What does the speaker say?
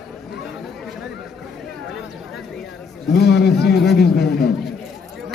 Blue RSC, red is the winner.